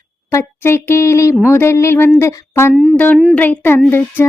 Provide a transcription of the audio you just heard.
பச்சை கிளி முதலில் வந்து பந்தொன்றை தந்துச்சா.